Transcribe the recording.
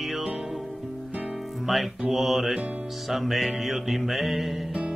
Ma il cuore sa meglio di me.